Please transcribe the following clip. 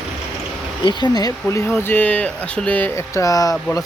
এখানে পলি হাউজে আসলে একটা বলা।